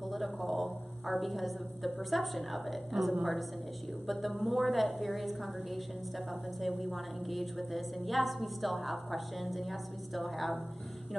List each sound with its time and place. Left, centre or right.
0.1 s a woman's voice: centre